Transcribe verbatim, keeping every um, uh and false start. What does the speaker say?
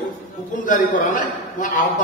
হুকুম জাৰি কৰা নাই, মই আহ্বান।